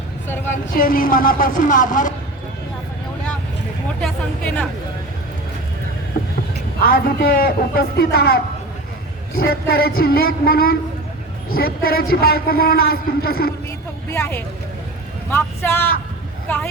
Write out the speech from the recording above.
सर्वांचे मी मनापासून आभार. आपण एवढ्या मोठ्या संख्येनं आज इथे उपस्थित आहात. शेतकऱ्याची लेक म्हणून, शेतकऱ्याची बायको म्हणून आज तुमच्या समोर मी इथं उभी आहे. मागच्या काही